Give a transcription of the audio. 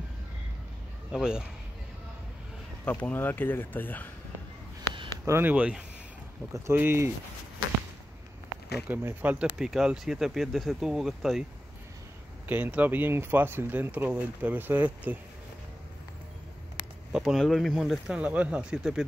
Para allá. Para poner aquella que está allá. Pero anyway, lo que me falta es picar 7 pies de ese tubo que está ahí, que entra bien fácil dentro del PVC este. Para ponerlo ahí mismo donde está en la verja, 7 pies.